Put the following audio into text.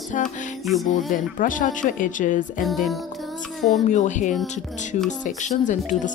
You will then brush out your edges and then form your hair into two sections and do the